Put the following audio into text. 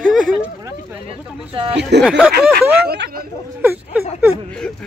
Chocolate, pero me gusta más.